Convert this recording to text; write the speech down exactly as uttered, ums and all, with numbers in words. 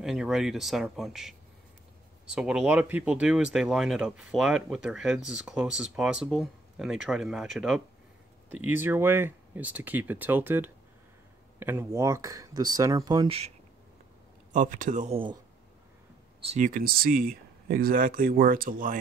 And you're ready to center punch. So what a lot of people do is they line it up flat with their heads as close as possible, and they try to match it up. The easier way is to keep it tilted and walk the center punch up to the hole so you can see exactly where it's aligning.